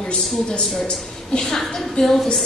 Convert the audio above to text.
Your school districts, you have to build a